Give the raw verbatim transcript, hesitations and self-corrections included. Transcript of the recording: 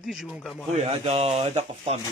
يجيبهم كاع. خويا هذا هذا قفطان.